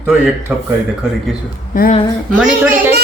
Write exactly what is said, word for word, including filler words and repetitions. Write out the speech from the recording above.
તો એક ઠપ કરી દે ખરી કીશું. હા, મને થોડીક.